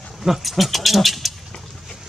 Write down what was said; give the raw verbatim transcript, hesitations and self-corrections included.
No, no, no.